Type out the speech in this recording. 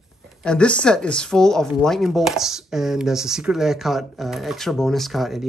And this set is full of lightning bolts, and there's a secret lair card, extra bonus card at the